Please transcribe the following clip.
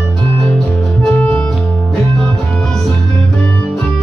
El camino se te ve.